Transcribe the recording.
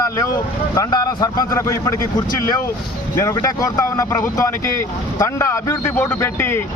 లేవు, తండాల సర్పంచులకు ఇప్పటికీ కుర్చీలు లేవు. నేను ఒకటే కోరుతా ఉన్న ప్రభుత్వానికి, తండా అభివృద్ధి బోర్డు పెట్టి.